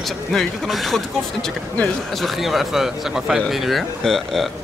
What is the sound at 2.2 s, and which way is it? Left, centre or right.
Speech, centre.